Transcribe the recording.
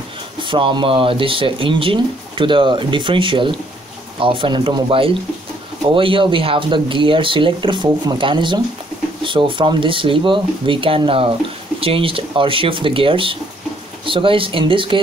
from this engine to the differential of an automobile. Over here we have the gear selector fork mechanism. So from this lever we can change or shift the gears. So guys, in this case